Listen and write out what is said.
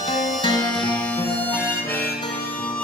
(no speech)